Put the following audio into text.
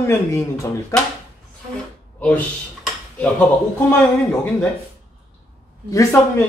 1사분면 위에 있는 점일까? 어이씨. 야, 봐봐. 5,0이면 여긴데? 1사분면.